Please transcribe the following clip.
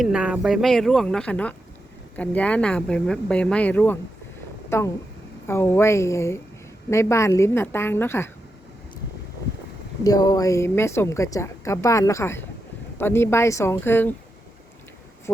หนาใบไม้ร่วงเนาะค่ะเนาะ กันยาหนาใบไม้ร่วง ต้องเอาไว้ ในบ้านริมหน้าต่างเนาะค่ะ เดี๋ยวไอ้แม่สมก็จะกลับบ้านแล้วค่ะ ตอนนี้บ่าย 2 ครึ่ง